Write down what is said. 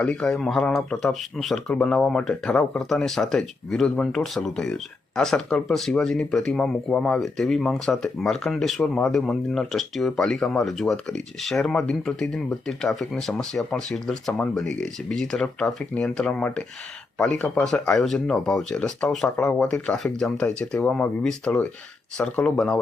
પાલિકાએ Maharana પ્રતાપનું circle બનાવવા માટે ઠરાવ કરતાની સાથે જ વિરોધ વંટોળ શરૂ થયો છે. આ સર્કલ પર શિવાજીની પ્રતિમા મૂકવામાં આવે તેવી માંગ સાથે માર્કંડેશ્વર મહાદેવ મંદિરના ટ્રસ્ટીઓએ પાલિકામાં રજૂઆત કરી છે. શહેરમાં દિન પ્રતિદિન વધતી ટ્રાફિકની સમસ્યા પણ શિરદર્દ સમાન બની ગઈ છે. બીજી તરફ ટ્રાફિક નિયંત્રણ માટે પાલિકા પાસે આયોજનનો અભાવ છે. રસ્તાઓ સાંકડા હોવાથી ટ્રાફિક જામ થાય છે. તેવામાં વિવિધ સ્થળોએ સર્કલો બનાવાય.